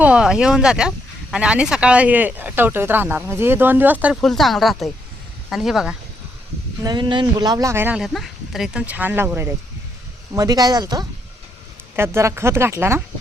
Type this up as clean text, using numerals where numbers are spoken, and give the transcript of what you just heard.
हे होऊन जात्यात आणि आणि सकाळ हे टवटवीत राहणार. म्हणजे हे 2 दिवस तरी फुल चांगलं राहतंय. आणि हे बघा, नवीन नवीन गुलाब लागायला लागल्यात ना, तर एकदम छान लागू राहिले. मध्ये काय झालं होतं, त्यात जरा खत घातला ना.